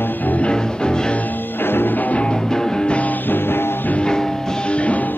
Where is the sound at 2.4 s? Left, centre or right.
Centre.